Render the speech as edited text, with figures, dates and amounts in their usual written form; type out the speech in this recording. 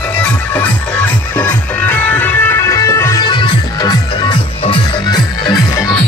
(no speech)